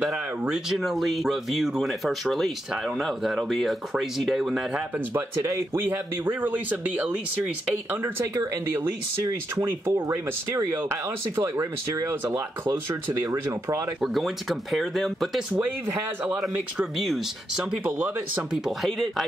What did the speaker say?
That I originally reviewed when it first released. I don't know. That'll be a crazy day when that happens, but today we have the re-release of the Elite Series 8 Undertaker and the Elite Series 24 Rey Mysterio. I honestly feel like Rey Mysterio is a lot closer to the original product. We're going to compare them, but this wave has a lot of mixed reviews. Some people love it, some people hate it. I